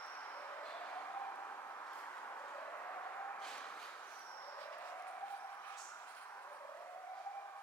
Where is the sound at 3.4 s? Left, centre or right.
Left.